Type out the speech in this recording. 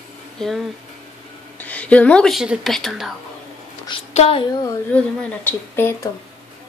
Ja. Je li moguće da je petom dao gol? Šta je ovo, ljudi moji, znači petom.